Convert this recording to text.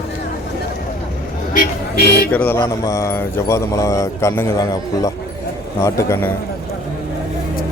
இங்கே நிற்கிறதெல்லாம் நம்ம ஜவ்வாது மலை கண்ணுங்க தாங்க, ஃபுல்லாக நாட்டு கண்ணு.